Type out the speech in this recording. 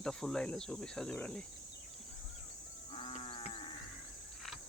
ఎంత ఫుల్ అయిందో చూపిస్తా చూడండి.